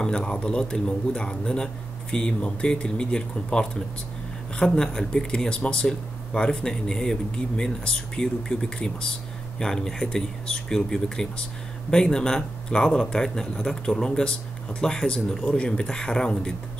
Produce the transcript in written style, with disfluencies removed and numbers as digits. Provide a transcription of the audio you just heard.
من العضلات الموجودة عندنا في منطقة ال medial compartment. أخدنا ال pectineus muscle وعرفنا إن هي بتجيب من ال superior pubic ramus، يعني من الحتة دي ال superior pubic ramus. بينما العضلة بتاعتنا ال adductor longus هتلاحظ إن ال origin بتاعها rounded.